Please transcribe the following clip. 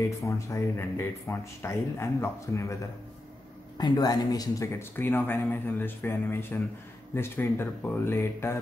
Date font size and date font style and lock screen weather. And do animations, we get screen off animation, list view animation, list view interpolator,